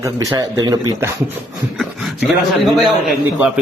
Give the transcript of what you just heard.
Bisaya diri napitan. Sige lang sir, di na kay hindi ko.